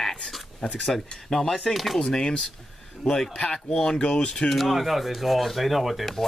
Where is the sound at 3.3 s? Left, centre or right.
Left.